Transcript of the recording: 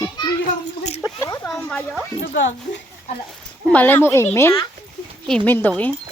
Malay mo, Imin. Imin daw eh.